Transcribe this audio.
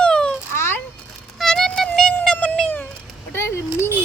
আর ওটা।